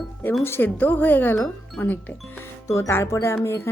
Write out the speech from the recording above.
এবং সেদ্ধও হয়ে গেল অনেকটাই। তো তারপরে আমি এখানে।